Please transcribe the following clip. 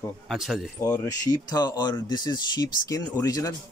अच्छा जी। और शीप था और this is sheep skin original।